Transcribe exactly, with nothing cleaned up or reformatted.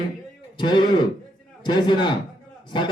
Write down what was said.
చేయు చేసిన.